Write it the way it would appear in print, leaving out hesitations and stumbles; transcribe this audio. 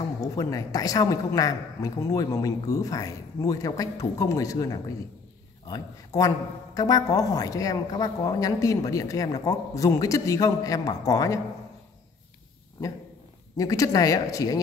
Một hố phân này tại sao mình không làm, mình không nuôi mà mình cứ phải nuôi theo cách thủ công ngày xưa làm cái gì? Đấy. Còn các bác có hỏi cho em, các bác có nhắn tin và điện cho em là có dùng cái chất gì không? Em bảo có nhé. Nhé. Nhưng cái chất này á, chỉ anh.